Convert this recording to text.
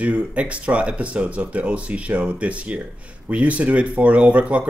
Do extra episodes of the OC show this year. We used to do it for the Overclocker.